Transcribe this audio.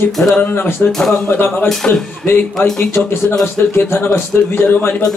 배달하는 아가씨들, 다방마다 아가씨들, 바이킹 적게쓰는 아가씨들, 개 타는 아가씨들, 위자료 많이 받은.